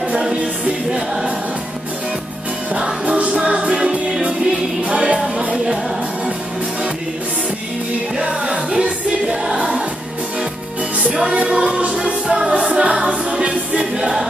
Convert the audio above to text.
Без тебя. Так нужна ты мне, любимая моя. Без тебя, без тебя. Все ненужным стало сразу без тебя.